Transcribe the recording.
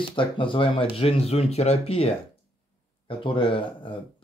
Есть так называемая джэньцзюнь-терапия, которая